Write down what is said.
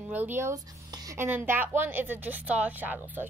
Rodeos. And then that one is a dressage saddle. So